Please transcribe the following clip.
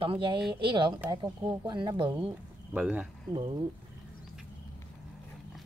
Cọng dây ý lộn, tại con cua của anh nó bự. Bự hả? Bự.